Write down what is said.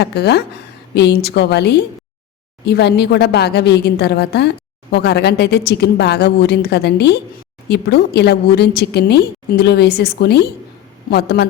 చక్కగా వేయించుకోవాలి. ఇవన్నీ కూడా బాగా వేగిన తర్వాత ఒక అరగంట అయితే చికెన్ బాగా ఊరింది కదండి. ఇప్పుడు ఇలా ఊరిన చికెన్ని ఇందులో వేసేసుకుని మొత్తం అంతా.